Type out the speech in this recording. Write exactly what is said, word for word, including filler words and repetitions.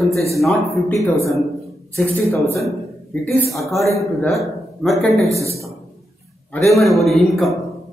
Is not fifty thousand, sixty thousand, it is according to the mercantile system. அதே மாதிரி ஒரு income.